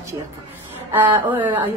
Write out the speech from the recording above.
Circa.